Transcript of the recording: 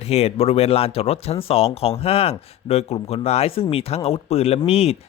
เหตุบริเวณลานจอดรถชั้น 2 ของห้าง โดยกลุ่มคนร้ายซึ่งมีทั้งอาวุธปืนและมีด